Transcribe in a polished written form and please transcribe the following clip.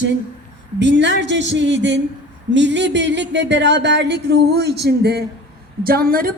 Binlerce şehidin milli birlik ve beraberlik ruhu içinde canları.